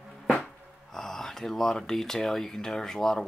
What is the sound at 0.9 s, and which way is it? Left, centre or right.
Speech, centre.